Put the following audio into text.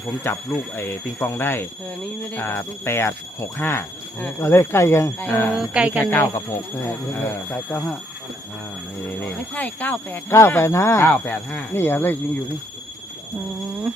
ผมจับลูกไอ้ปิงปองได้ เออนี่ไม่ได้ 865 ก็เลขใกล้กัน เออใกล้กันเลย 9กับ6 895 นี่นี่ ไม่ใช่985 985 985 นี่อะเลขยังอยู่นี่ อืม